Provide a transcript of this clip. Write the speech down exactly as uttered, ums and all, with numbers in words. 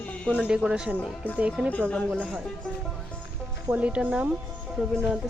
কোনো ডেকোরেশন নেই, কিন্তু এখানে প্রোগ্রামগুলো হয়। পল্লীটার নাম রবীন্দ্রনাথ।